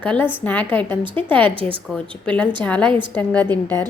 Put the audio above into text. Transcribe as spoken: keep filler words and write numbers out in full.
రకాల స్నాక్ ఐటమ్స్ని తయారు చేసుకోవచ్చు. పిల్లలు చాలా ఇష్టంగా తింటారు.